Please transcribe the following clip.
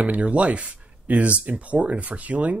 In your life is important for healing.